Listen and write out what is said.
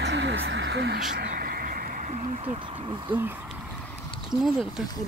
Интересно, конечно. Вот этот вот дом. Надо вот так вот.